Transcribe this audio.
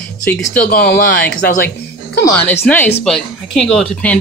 So you can still go online, because I was like, come on, it's nice, but I can't go to